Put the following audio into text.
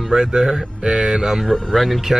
Right there, and I'm Runyon Canyon.